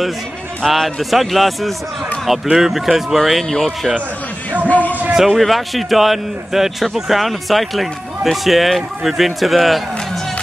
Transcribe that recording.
And the sunglasses are blue because we're in Yorkshire. So we've actually done the Triple Crown of cycling this year. We've been to the